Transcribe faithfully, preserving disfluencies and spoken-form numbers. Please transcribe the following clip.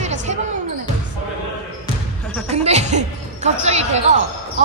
일주일에 세 번 먹는 애가 있어. 근데 갑자기 걔가.